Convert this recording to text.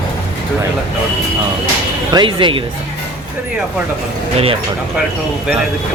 Usual ಆಗಿ ತಗೊಳ್ತೀವಿ. Price ಹೇಗಿದೆ sir? Very affordable. Very affordable. Compare to ಬೇರೆ ಇದಕ್ಕೆ.